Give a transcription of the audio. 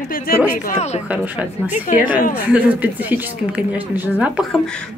Просто такая хорошая атмосфера, со специфическим, конечно же, запахом.